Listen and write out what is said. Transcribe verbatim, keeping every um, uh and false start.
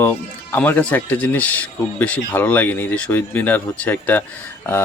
আমার কাছে একটা জিনিস খুব বেশি ভালো লাগেনি যে শহীদ মিনার হচ্ছে একটা।